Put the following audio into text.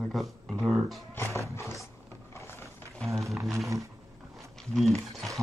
I got blurred. I just add a little leaf to